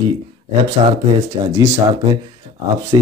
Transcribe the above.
F sharp है, चाहे G sharp है, आपसे।